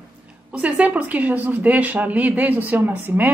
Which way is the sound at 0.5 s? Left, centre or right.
Centre.